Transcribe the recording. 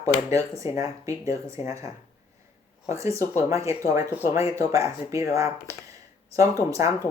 เปิดดึกจั่งซี้นะ ปิดดึกจั่งซี้นะค่ะ ก็คือซูเปอร์มาร์เก็ตทั่วไป ซูเปอร์มาร์เก็ตทั่วไปอาจสิปิดแบบว่า 2 ทุ่ม 3 ทุ่ม